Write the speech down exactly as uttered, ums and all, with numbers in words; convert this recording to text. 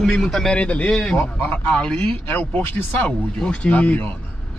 Comi muita merenda ali, ó, ali é o posto de saúde, ó, da Briona.